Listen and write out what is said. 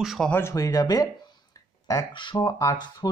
সহজ হয়ে যাবে। 168।